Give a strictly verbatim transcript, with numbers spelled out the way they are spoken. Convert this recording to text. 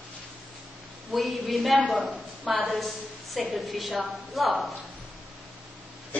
We remember Mother's sacrificial love.